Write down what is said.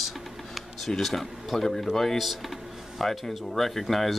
So you're just going to plug up your device. iTunes will recognize